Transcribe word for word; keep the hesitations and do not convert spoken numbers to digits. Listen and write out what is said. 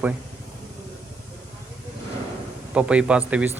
रुपये. पपई पाच ते वीस.